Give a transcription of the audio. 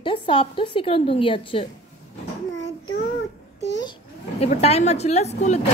சாப்பிட்டு சீக்கிரம் தூங்கியாச்சு. இப்போ டைம் ஆச்சுல்ல ஸ்கூலுக்கு.